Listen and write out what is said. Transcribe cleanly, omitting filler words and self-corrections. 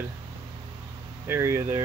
Area there.